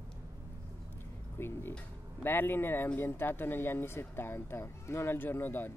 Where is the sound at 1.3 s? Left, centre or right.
Left.